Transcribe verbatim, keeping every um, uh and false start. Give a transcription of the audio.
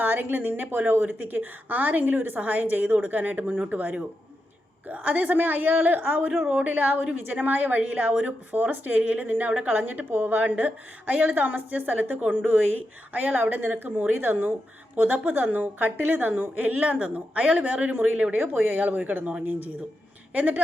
ആരെങ്കിലും നിന്നെ പോലെ ഒരുത്തിക്ക് ആരെങ്കിലും ഒരു സഹായം ചെയ്തു കൊടുക്കാനായിട്ട് മുന്നോട്ട് വരുമോ? അതേസമയം അയാൾ ആ ഒരു റോഡിൽ, ആ ഒരു വിജനമായ വഴിയിൽ, ആ ഒരു ഫോറസ്റ്റ് ഏരിയയിൽ നിന്നെ അവിടെ കളഞ്ഞിട്ട് പോവാണ്ട് അയാൾ താമസിച്ച സ്ഥലത്ത് കൊണ്ടുപോയി അയാൾ അവിടെ നിനക്ക് മുറി തന്നു, പുതപ്പ് തന്നു, കട്ടിൽ തന്നു, എല്ലാം തന്നു. അയാൾ വേറൊരു മുറിയിൽ എവിടെയോ പോയി അയാൾ പോയി കിടന്നുറങ്ങുകയും ചെയ്തു. എന്നിട്ട്.